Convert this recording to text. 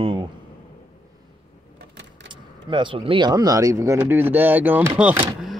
Mess with me, I'm not even going to do the daggum.